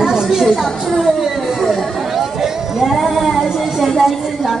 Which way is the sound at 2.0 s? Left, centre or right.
Centre.